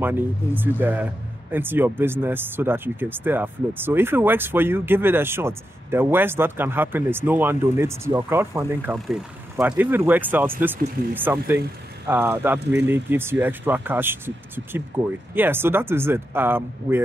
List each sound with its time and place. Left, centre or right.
0.0 s speech: centre